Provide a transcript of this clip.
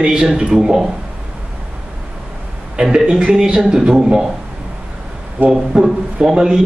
Inclination to do more. And the inclination to do more will put formally